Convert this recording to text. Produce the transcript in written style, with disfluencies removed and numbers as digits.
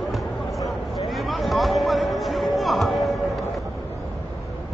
Tirei mais alto, eu falei contigo, porra.